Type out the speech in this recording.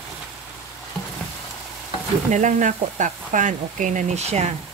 Di na lang nako takpan, okay na ni siya.